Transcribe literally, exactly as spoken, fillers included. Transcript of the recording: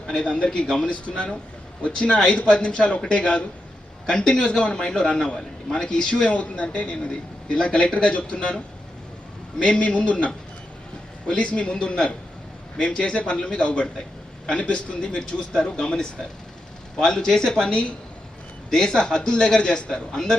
అనేది అందరికీ గమనిస్తున్నాను. వచ్చిన ఐదు పది నిమిషాలు ఒకటే కాదు, కంటిన్యూస్గా మన మైండ్లో రన్ అవ్వాలండి. మనకి ఇష్యూ ఏమవుతుందంటే, నేను ఇది జిల్లా కలెక్టర్గా చెప్తున్నాను, మేము మీ ముందు ఉన్నాం, పోలీస్ మీ ముందు ఉన్నారు. మేము చేసే పనులు మీకు అవబడతాయి, కనిపిస్తుంది, మీరు చూస్తారు, గమనిస్తారు. వాళ్ళు చేసే పని దేశ హద్దుల దగ్గర చేస్తారు అందరు.